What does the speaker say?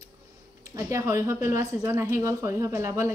এতিয়া সৰিয়হ পেলোৱা ছিজন আহি গ'ল, সৰিয়হ পেলাব।